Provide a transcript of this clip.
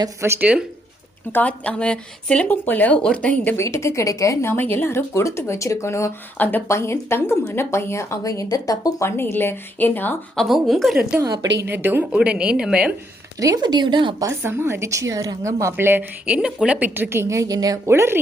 First அவன் சிலம்பம் போல ஒருத்தன் இந்த வீட்டுக்கு கிடைக்க நாம எல்லாரும் கொடுத்து வச்சிருக்கணும். அந்த பையன் தங்கமான பையன், அவன் எந்த தப்பும் பண்ண இல்லை, ஏன்னா அவன் உங்க ரத்தம் அப்படின்னதும் உடனே நம்ம ரேவதியோட அப்பா செம அதிர்ச்சியாகிறாங்க. மாப்பிள்ள என்ன குழப்பிட்டு இருக்கீங்க, என்ன உளறீங்க?